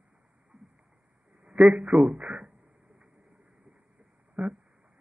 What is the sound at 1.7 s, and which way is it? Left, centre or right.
Speech, centre.